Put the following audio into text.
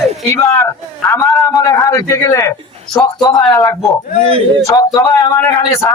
এবার আমার আমলে খার হইতে গেলে শক্ত পায়া লাগবো। শক্ত পায়া মানে খালি।